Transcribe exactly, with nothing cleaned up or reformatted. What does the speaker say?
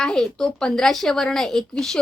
आहे तो पंधराशेवरनं एकवीसशे.